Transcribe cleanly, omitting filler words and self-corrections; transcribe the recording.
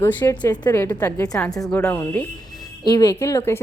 Negotiate చేస్తే rate తగ్గే chances కూడా ఉంది. ఈ వెహికల్ లొకేషన్.